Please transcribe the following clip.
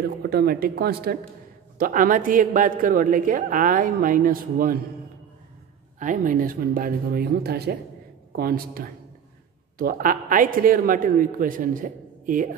Automatic constant. તો આમાંથી એક બાદ કરો, એટલે કે i minus one, i minus one બાદ કરો, એ શું થશે? કોન્સ્ટન્ટ. તો આ આઈથ લેયર માટેનું ઇક્વેશન છે. એ.